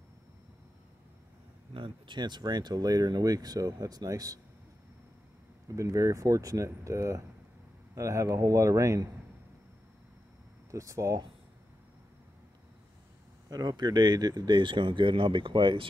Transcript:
Not a chance of rain till later in the week, so that's nice. We've been very fortunate not to have a whole lot of rain this fall. I hope your day is going good, and I'll be quiet.